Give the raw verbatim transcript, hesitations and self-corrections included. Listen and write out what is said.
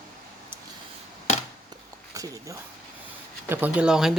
โอเคเดี๋ยว เดี๋ยวผมจะลองให้ดู